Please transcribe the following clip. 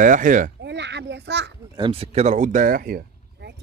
يا يحيى. العب يا صاحبي. امسك كده العود ده يا يحيى. هات.